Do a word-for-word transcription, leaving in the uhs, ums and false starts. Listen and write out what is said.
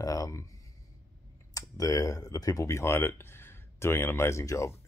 Um, the, the people behind it doing an amazing job.